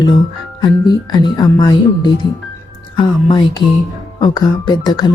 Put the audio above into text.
అన్వి అనే అమ్మాయి ఉండేది. ఆ అమ్మాయికి ఒక పెద్ద కల.